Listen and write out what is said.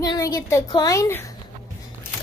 Gonna get the coin.